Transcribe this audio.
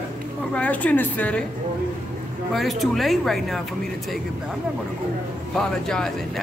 All right, I shouldn't have said it. But it's too late right now for me to take it back. I'm not going to go apologizing now.